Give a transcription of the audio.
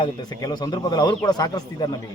ಆಗುತ್ತೆ ಸರ್. ಕೆಲವು ಸಂದರ್ಭದಲ್ಲಿ ಅವರು ಕೂಡ ಸಹಕರಿಸ್ತಿದ್ದಾರೆ ನಮಗೆ.